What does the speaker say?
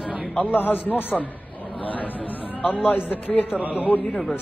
Allah has no son. Allah is the creator of the whole universe.